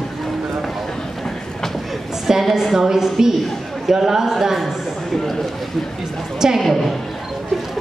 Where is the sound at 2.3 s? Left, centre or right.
Centre.